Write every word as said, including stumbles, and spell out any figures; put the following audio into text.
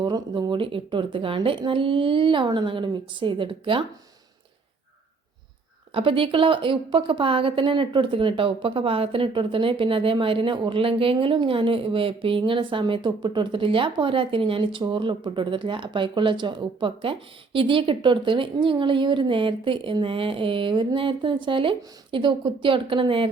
ഇതും കൂടി ഇട്ട് കൊടുത്തുകാണ്ട് നല്ലോണം അങ്ങോട്ട് മിക്സ് ചെയ്തെടുക്കുക. അപ്പോൾ ഇതിലേക്കുള്ള ഉപ്പൊക്കെ പാകത്തിന് തന്നെ ഇട്ട് കൊടുത്തിക്കണം കേട്ടോ. ഉപ്പൊക്കെ പാകത്തിന് ഇട്ട് കൊടുത്തിന്. പിന്നെ അതേമാതിരി തന്നെ ഉരുളൻകിഴങ്ങിലും ഞാൻ പീങ്ങണ സമയത്ത് ഉപ്പിട്ട് കൊടുത്തിട്ടില്ല. പോരാത്തിന് ഞാൻ ചോറിൽ ഉപ്പിട്ട് കൊടുത്തിട്ടില്ല. അപ്പോൾ അതിക്കുള്ള ചോ ഉപ്പൊക്കെ ഇതിലേക്ക് ഇട്ട് കൊടുത്തിട്ട് ഇനി നിങ്ങൾ ഈ ഒരു നേരത്ത് നേ ഒരു നേരത്തെ വെച്ചാൽ ഇത് കുത്തി കൊടുക്കണ നേരത്തെ.